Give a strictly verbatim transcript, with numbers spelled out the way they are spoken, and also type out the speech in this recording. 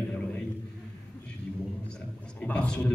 à l'oreille. Je me suis dit, bon, ça, on part sur de